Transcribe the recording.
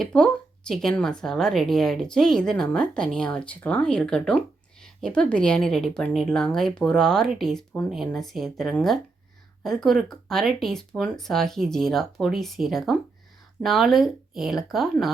இப்போது chicken masala ready ஆகிடுச்சு. இது நம்ம தனியாக வச்சுக்கலாம், இருக்கட்டும். இப்போ பிரியாணி ரெடி பண்ணிடலாங்க. இப்போ ஒரு 6 டீஸ்பூன் எண்ணெய் சேர்த்துருங்க. அதுக்கு ஒரு அரை டீஸ்பூன் சாஹி ஜீரா பொடி சீரகம், 4 ஏலக்காய்,